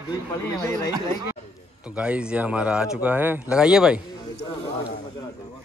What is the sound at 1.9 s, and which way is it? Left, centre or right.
Speech, centre.